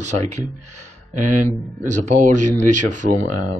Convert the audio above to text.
Cycle, and the power generation from a